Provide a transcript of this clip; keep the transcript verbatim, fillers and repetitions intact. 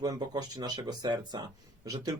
Głębokości naszego serca, że tylko